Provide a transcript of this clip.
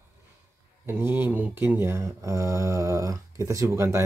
Ini mungkin ya, kita sih bukan.